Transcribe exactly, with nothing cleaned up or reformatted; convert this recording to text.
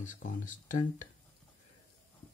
Is constant.